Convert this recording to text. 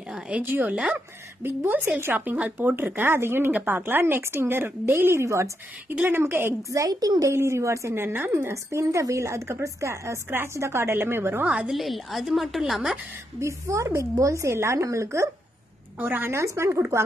எஜியோவில் big bold sale shopping haul போட்டிருக்கேன், அதையும் நீங்கள் பார்க்கலாம். நெக்ஸ்ட் இங்கே டெய்லி ரிவார்ட்ஸ். இதில் நமக்கு exciting daily rewards என்னென்னா ஸ்பின் the wheel, அதுக்கப்புறம் scratch the card எல்லாமே வரும். அது மட்டும் இல்லாமல் பிஃபோர் பிக் போல் சேல்லாம் நம்மளுக்கு ஒரு அனௌன்ஸ்மெண்ட் கொடுக்குவாங்க.